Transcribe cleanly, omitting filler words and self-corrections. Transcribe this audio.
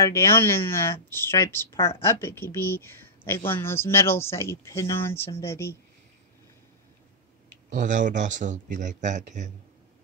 Down and the stripes part up, it could be like one of those medals that you pin on somebody. Oh, that would also be like that too.